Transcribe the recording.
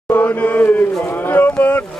Yeah, man.